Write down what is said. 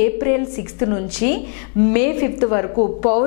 April 6 నుంచి మే 5 వరకు.